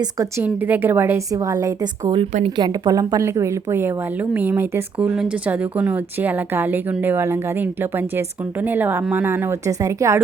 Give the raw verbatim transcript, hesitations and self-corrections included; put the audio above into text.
తీసుకొచ్చి ఇంటి దగ్గర పడేసి వాళ్ళైతే స్కూల్ పనికి అంటే పొలం పనులకి వెళ్ళిపోయేవాళ్ళు. మేమైతే స్కూల్ నుంచి చదువుకొని వచ్చి అలా ఖాళీగా ఉండేవాళ్ళం కాదు. ఇంట్లో పని చేసుకుంటూనే ఇలా అమ్మ నాన్న వచ్చేసరికి అడుగు.